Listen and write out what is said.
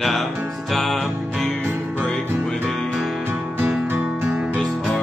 Now's the time for you to break away from this hard.